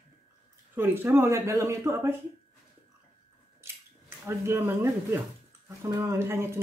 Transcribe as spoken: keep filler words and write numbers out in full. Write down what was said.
Sorry, saya mau lihat dalamnya itu apa sih? Ada dalamnya gitu ya? Atau memang hanya.